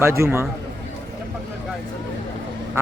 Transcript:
બાજુમાં.